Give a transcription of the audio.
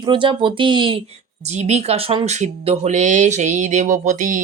প্রজাপতি, জীবিকা সংসিদ্ধ হলে সেই দেবপতি।